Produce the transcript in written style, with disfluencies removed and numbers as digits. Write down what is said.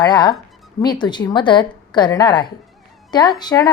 बाळा, मी तुझी मदत करणार आहे. त्या क्षणात.